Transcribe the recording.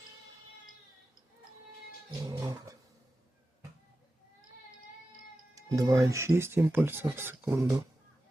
От. 2,6 імпульса в секунду.